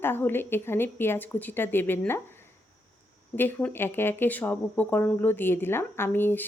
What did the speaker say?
তাহলে এখানে পেঁয়াজ কুচিটা দেবেন না। দেখুন, একে একে সব উপকরণগুলো দিয়ে দিলাম। আমি।